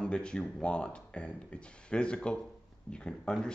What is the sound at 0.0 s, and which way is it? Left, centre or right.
Speech, centre.